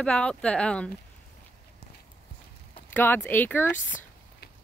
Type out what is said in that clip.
About the God's Acres.